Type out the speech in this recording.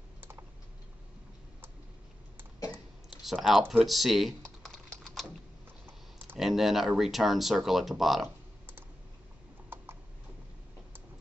So output C, and then a return circle at the bottom.